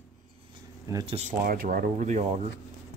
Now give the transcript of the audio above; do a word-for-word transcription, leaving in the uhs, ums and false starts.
And it just slides right over the auger.